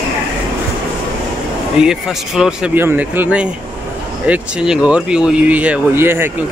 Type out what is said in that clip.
ये first floor से भी हम निकल रहे हैं। एक चेंजिंग और भी हुई हुई है, वो ये है क्योंकि।